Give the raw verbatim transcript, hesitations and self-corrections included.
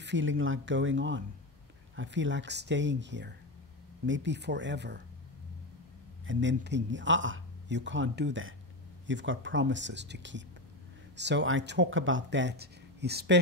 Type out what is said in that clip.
Feeling like going on. I feel like staying here, maybe forever. And then thinking, ah, uh-uh, you can't do that. You've got promises to keep. So I talk about that, especially.